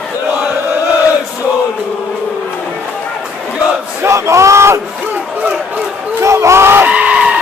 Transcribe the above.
Come on! Come on!